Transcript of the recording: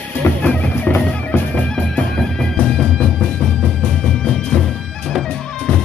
(no speech)